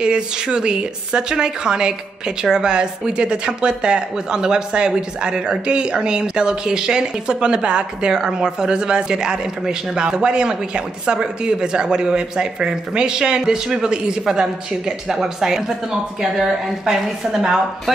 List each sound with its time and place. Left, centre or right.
0.0 s a woman's voice: right